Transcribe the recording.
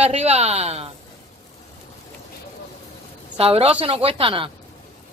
Arriba. Sabroso y no cuesta nada.